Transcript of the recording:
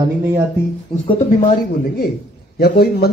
नहीं आती, उसको तो बीमारी बोलेंगे। या कोई।